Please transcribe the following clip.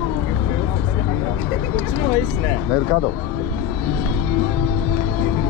こっちの方がいいっすね。 Mercado.